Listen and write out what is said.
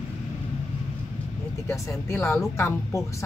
Ini 3 cm, lalu kampuh.